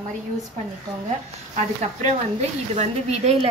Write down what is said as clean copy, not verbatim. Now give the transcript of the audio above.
மாதிரி யூஸ் பண்ணிக்கோங்க. அதுக்கப்புறம் வந்து இது வந்து விதையில.